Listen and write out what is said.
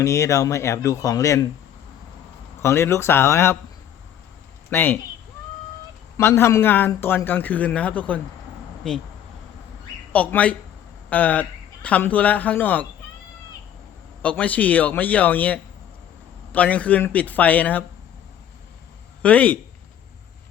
วันนี้เรามาแอบดูของเล่น ของเล่นลูกสาวนะครับ นี่ มันทำงานตอนกลางคืนนะครับทุกคน นี่ ออกมาทำธุระข้างนอก ออกมาฉี่ออกมาเยี่ยวอย่างเงี้ย ตอนกลางคืนปิดไฟนะครับ เฮ้ย